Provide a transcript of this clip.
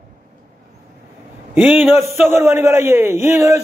Íinor sókor faní felaiyé, íinore.